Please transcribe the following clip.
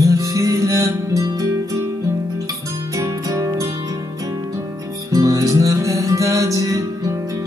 Filha, mas na verdade.